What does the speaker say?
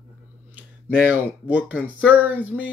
Now, what concerns me